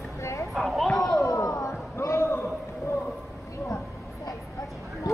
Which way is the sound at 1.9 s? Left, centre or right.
Left.